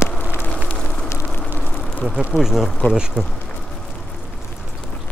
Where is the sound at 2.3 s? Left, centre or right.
Centre.